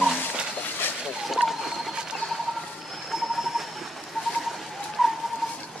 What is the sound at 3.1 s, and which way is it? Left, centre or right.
Train, centre.